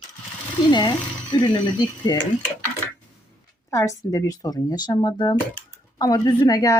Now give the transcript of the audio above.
Yine ürünümü diktim. Tersinde bir sorun yaşamadım. Ama düzüne gel.